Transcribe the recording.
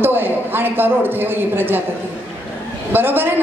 तो आहे हाणे करोड़ थियो ई प्रजापति, बरोबर है।